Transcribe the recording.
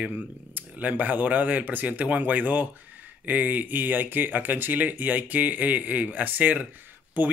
La embajadora del presidente Juan Guaidó, y hay que, acá en Chile, y hay que hacer